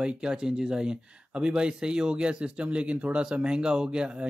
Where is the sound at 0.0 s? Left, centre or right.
Centre.